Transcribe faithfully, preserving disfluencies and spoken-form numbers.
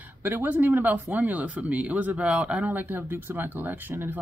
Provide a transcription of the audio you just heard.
But it wasn't even about formula for me. It was about, I don't like to have dupes in my collection, and if